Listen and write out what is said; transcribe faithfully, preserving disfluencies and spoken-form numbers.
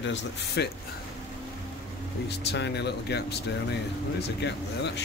That fit these tiny little gaps down here. There is a gap there. That